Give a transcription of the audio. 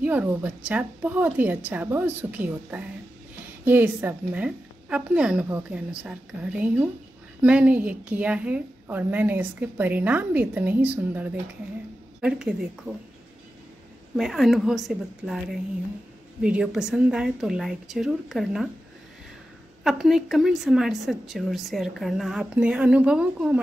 और वो बच्चा बहुत ही अच्छा, बहुत सुखी होता है। ये सब मैं अपने अनुभव के अनुसार कह रही हूँ। मैंने ये किया है और मैंने इसके परिणाम भी इतने ही सुंदर देखे हैं। करके देखो, मैं अनुभव से बतला रही हूँ। वीडियो पसंद आए तो लाइक ज़रूर करना, अपने कमेंट्स हमारे साथ ज़रूर शेयर करना, अपने अनुभवों को।